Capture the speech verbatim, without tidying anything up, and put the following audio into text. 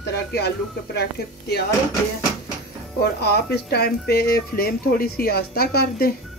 तरह के आलू के पराठे तैयार होते हैं और आप इस टाइम पे फ्लेम थोड़ी सी आस्ता कर दें।